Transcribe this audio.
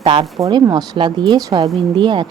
তারপরে মশলা দিয়ে সয়াবিন দিয়ে।